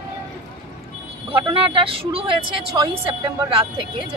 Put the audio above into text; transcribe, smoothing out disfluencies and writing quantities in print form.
ঘটনাটা শুরু হয়েছে 6ই সেপ্টেম্বর রাত থেকে।